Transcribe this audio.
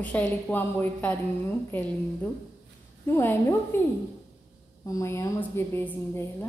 Puxa ele com amor e carinho, que é lindo. Não é, meu filho? Mamãe ama os bebezinhos dela.